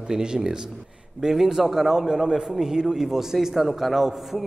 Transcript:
Tênis de mesa. Bem-vindos ao canal, meu nome é Fumihiro e você está no canal Fumi.